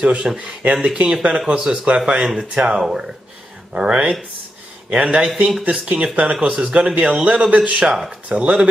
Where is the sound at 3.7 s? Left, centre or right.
Right.